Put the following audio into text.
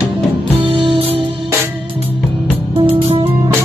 (no speech)